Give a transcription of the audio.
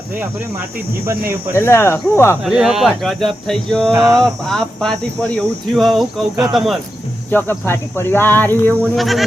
આપણે માટી જીવન નહીં ઉપર. એટલે શું વાપર્યું હો પણ? ગજબ થઈ ગયો, આ ફાટી પડી એવું થયું. હવે હું કહું કે તમને. ચોકે ફાટી પડી આ રહ્યું એવું ને એવું.